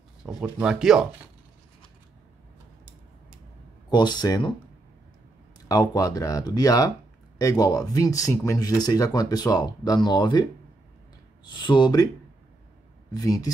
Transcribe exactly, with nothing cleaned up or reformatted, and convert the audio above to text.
Vamos continuar aqui, ó. Cosseno ao quadrado de A é igual a vinte e cinco menos dezesseis dá quanto, pessoal? Dá nove sobre vinte e